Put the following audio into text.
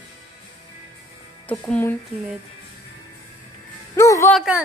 Tô com muito medo. Não vou cantar.